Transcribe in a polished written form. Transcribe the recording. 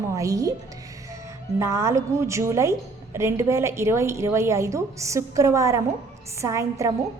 అయ్యి 4 జూలై 2025 శుక్రవారము సాయంత్రము.